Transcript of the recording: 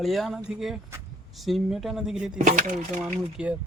નથી કે સિમેન્ટ નથી રેતી લેતા હોય જવાનું ઘેર.